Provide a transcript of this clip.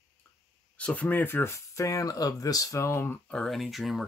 So for me, if you're a fan of this film or any DreamWorks